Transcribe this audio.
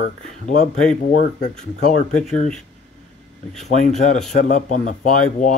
I love paperwork. Got some color pictures. It explains how to set it up on the 5W.